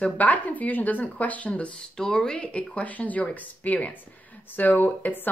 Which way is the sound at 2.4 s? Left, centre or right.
Left.